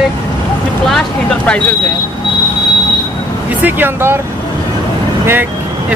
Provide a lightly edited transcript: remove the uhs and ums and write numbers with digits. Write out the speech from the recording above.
एक सिप्लास्ट इंटरप्राइजेज है, इसी के अंदर एक।